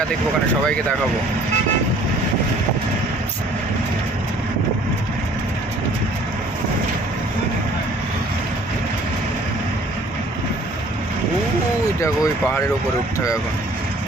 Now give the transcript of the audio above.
দেখবো ওখানে, সবাইকে দেখাবো। ওই দেখো, ওই পাহাড়ের ওপরে উঠতে হবে এখন।